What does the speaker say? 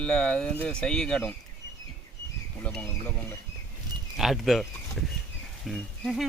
இல்லை, அது வந்து சைகை காட்டும். உள்ளே போங்க, உள்ளே போங்க. அடுத்த. ம்.